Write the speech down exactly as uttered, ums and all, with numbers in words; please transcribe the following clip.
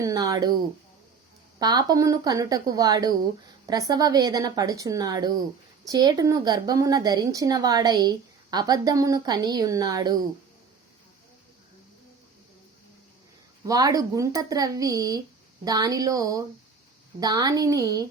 ఉన్నాడు. పాపమును కనుటకు వాడు ప్రసవ వేదన పడుచున్నాడు. చేటును గర్భమున ధరించినవాడై అబద్ధమును కనియున్నాడు. వాడు గుంట త్రవ్వి దానిలో దానిని.